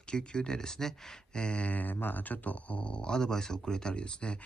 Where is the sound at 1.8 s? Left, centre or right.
Left.